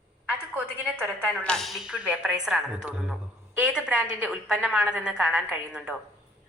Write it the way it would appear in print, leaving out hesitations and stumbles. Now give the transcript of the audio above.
അത് കൊതുകിനെ തുരത്താനുള്ള liquid vaporiser ആണെന്ന് തോന്നുന്നു. ഏത് ബ്രാൻഡിന്റെ ഉൽപ്പന്നമാണതെന്ന് കാണാൻ കഴിയുന്നുണ്ടോ?